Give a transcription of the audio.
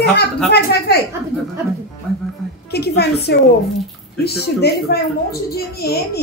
Rápido, vai, vai, vai. Rápido, rápido. Vai, vai, vai. O que que vai no seu ovo? Ixi, o dele vai um monte de M&M.